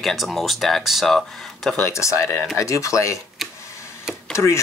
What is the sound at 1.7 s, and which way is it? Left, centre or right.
Speech, left.